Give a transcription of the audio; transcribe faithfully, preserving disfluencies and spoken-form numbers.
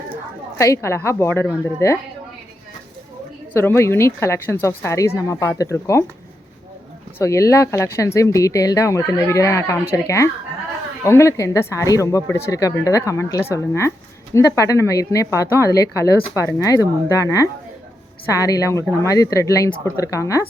கைக்கு அழகாக பார்டர் வந்துடுது. ஸோ ரொம்ப unique collections of sarees நம்ம பார்த்துட்ருக்கோம். ஸோ எல்லா கலெக்ஷன்ஸையும் டீட்டெயில்டாக உங்களுக்கு இந்த வீடியோவில் நான் காமிச்சிருக்கேன். உங்களுக்கு எந்த saree ரொம்ப பிடிச்சிருக்கு அப்படின்றத கமெண்ட்டில் சொல்லுங்கள். இந்த பேட்டர்ன் நம்ம ஏற்கனவே பார்த்தோம். அதிலே கலர்ஸ் பாருங்கள். இது முந்தான சாரியில் உங்களுக்கு இந்த மாதிரி த்ரெட் லைன்ஸ் கொடுத்துருக்காங்க.